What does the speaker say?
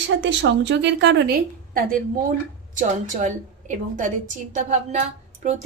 সাথে সংযোগের কারণে তাদের মন চঞ্চল এবং তাদের চিন্তাভাবনা প্রতি।